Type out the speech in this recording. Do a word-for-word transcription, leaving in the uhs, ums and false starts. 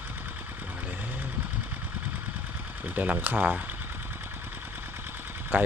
มาแล้ว เห็นแต่หลังคา ไกล